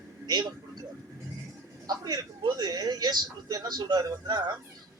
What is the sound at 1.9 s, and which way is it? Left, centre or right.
A man's voice, right.